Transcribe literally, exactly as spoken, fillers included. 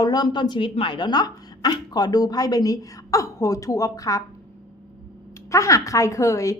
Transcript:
เริ่มต้นชีวิตใหม่แล้วเนาะอ่ะขอดูไพ่ใบนี้โอ้โห Two of Cups ถ้าหากใครเคย